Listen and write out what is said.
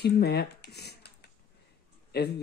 Map. If